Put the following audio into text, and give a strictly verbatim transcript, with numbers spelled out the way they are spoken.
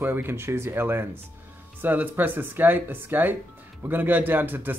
Where we can choose your L Ns. So let's press escape, escape. We're gonna go down to